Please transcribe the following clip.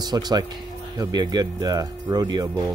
This looks like he'll be a good rodeo bull.